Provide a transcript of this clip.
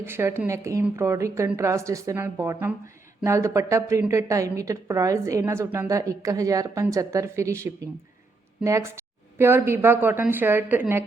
Shirt, neck embroidery, contrast اس دے نال bottom, نال دوپٹہ printed 2.5 metre. Price ایہناں سوٹاں دا 1075، free shipping. Next, pure Biba cotton shirt, neck.